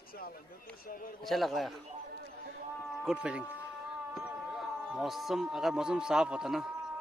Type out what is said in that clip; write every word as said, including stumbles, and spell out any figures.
अच्छा लग रहा है, गुड फीलिंग। मौसम अगर मौसम साफ होता ना।